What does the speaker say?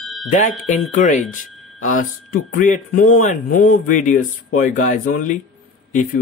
That encourage us to create more and more videos for you guys only. If you